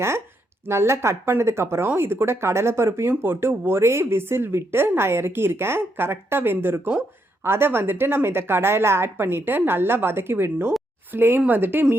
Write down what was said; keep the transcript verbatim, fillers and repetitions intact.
நல்லா கட் பண்ணதுக்கப்புறம் இது கூட கடலைப்பருப்பையும் போட்டு ஒரே விசில் விட்டு நான் இறக்கியிருக்கேன். கரெக்டாக வெந்திருக்கும். அதை வந்துட்டு நம்ம இந்த கடாயில் ஆட் பண்ணிவிட்டு நல்லா வதக்கி விடணும். ஃப்ளேம் வந்துட்டு.